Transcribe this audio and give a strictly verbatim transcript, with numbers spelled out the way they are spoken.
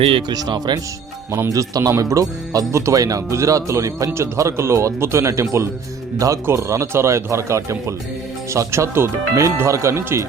Hare Krishna friends, మనం చూస్తున్నాం ఇప్పుడు అద్భుతమైన గుజరాత్లోని పంచద్వారకల్లో అద్భుతమైన టెంపుల్ ఠాకూర్ రణచోరాయ ద్వారకా టెంపుల్. సాక్షాత్తు మెయిన్ ద్వారకా నుంచి.